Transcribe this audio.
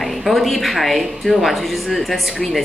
然后第一排就是完全就是在 screen 的。